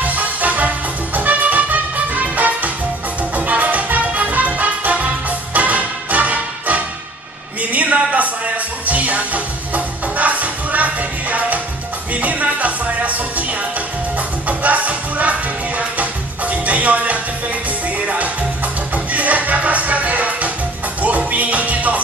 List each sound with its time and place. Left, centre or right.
0.0 s music: right
7.7 s a sound: right
8.8 s music: right